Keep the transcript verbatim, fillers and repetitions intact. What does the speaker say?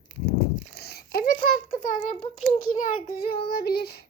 Evet arkadaşlar, bu Pinky'ler güzel olabilir.